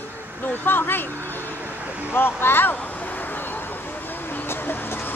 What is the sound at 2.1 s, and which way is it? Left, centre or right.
Speech, left.